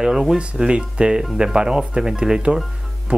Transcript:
I always leave the bottom of the ventilator.